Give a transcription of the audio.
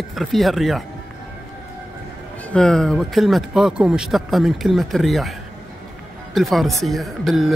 فيها الرياح. وكلمة باكو مشتقة من كلمة الرياح بالفارسية.